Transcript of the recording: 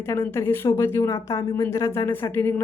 त्यानंतर हे सोबत घेऊन आता आम्ही मंदिरात जाण्यासाठी निघणार.